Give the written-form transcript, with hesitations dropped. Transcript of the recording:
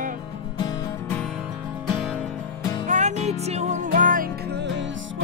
I need to unwind, 'cause.